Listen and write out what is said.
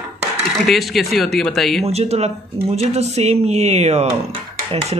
इसकी टेस्ट कैसी होती है बताइए। मुझे तो सेम ये ऐसे।